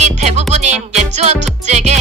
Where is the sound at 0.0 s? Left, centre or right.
Right.